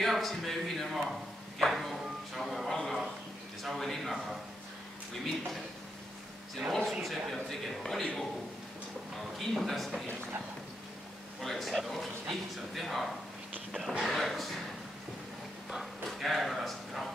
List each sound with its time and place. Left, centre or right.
0.0 s speech: centre
1.6 s music: centre
3.6 s speech: centre
6.9 s speech: centre
9.4 s speech: centre
11.4 s speech: centre
15.8 s a sound: centre